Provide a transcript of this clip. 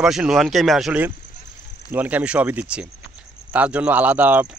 পাশাপাশি নোহানকে আমি সবই দিচ্ছি, তার জন্য আলাদা।